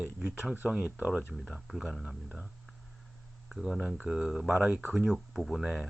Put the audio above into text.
유창성이 떨어집니다. 불가능합니다. 그거는 그 말하기 근육 부분에